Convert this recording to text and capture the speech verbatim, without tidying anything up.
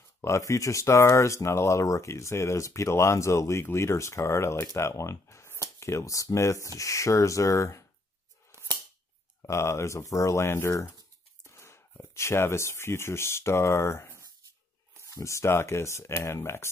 A lot of future stars, not a lot of rookies. Hey, there's a Pete Alonso League Leaders card. I like that one. Caleb Smith, Scherzer. Uh, there's a Verlander, a Chavis Future Star, Moustakas, and Max.